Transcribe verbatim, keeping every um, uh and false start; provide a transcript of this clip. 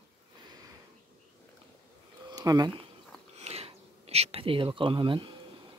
Hemen şu peteğe de bakalım hemen.